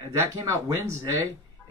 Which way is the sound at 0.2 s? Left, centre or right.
Right.